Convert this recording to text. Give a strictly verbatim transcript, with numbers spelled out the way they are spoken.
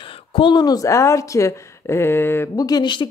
Kolunuz eğer ki e, bu genişlik